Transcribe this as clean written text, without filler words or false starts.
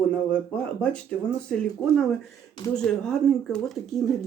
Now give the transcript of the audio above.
Бачите, воно силіконове, дуже гарненьке, ось такі.